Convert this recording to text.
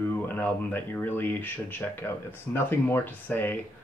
An album that you really should check out. It's Nothing More to Say.